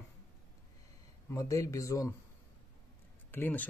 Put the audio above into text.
Модель Бизон. Клинышек.